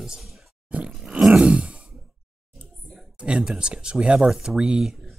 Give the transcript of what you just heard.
And finish sketch. So we have our three